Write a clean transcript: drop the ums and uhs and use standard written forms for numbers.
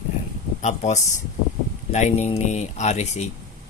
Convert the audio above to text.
Tapos, lining ni RS8.